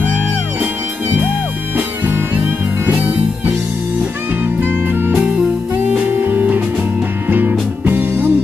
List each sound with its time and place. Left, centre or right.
2.9 s music: right
6.2 s music: right